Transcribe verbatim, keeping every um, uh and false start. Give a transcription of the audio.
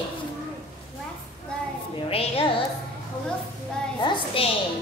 Wednesday. Very good. Thursday. Thursday.